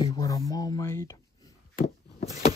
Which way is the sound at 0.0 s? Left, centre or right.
Centre.